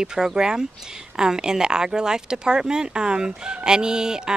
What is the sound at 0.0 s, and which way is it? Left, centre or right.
A woman's voice, centre.